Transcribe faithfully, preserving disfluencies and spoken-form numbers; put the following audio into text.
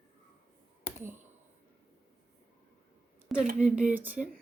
Dur bir büyüteyim.